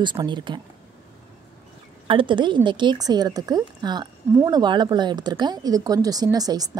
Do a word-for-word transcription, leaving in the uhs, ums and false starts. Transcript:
Use பண்ணியிருக்கேன். அடுத்தது இந்த கேக் செய்கிறதுக்கு நான் மூணு வாழைப்பழம் எடுத்திருக்கேன். இது கொஞ்சம் சின்ன சைஸ் தான்.